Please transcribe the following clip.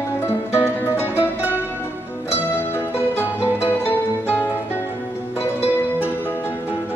(no speech)